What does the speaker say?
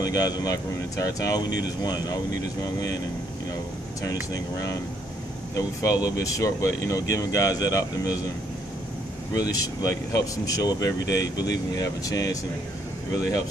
The guys in the locker room the entire time. All we need is one. All we need is one win, and turn this thing around. We fell a little bit short, but giving guys that optimism really helps them show up every day, believing we have a chance, and it really helps.